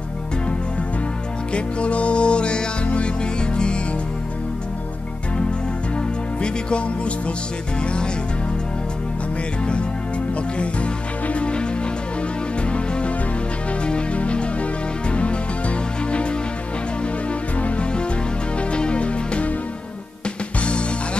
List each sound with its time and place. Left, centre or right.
1.5 s music: left
5.9 s music: left
9.7 s music: left
20.6 s music: left